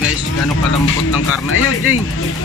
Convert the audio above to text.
Guys, gano'ng kalambot ng karne. Ayun, Jay.